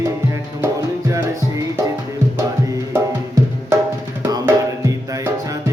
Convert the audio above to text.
এক মন যার সেই যেতে পারে। আমার নিতাই চাঁদ।